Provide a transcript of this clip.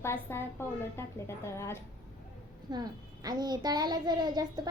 5-6 पावलं टाकले का तळाला. हां, आणि तळ्याला जर जास्त.